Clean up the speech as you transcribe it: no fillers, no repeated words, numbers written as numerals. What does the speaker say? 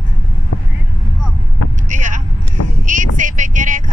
Yeah. Így szép egy gyerek.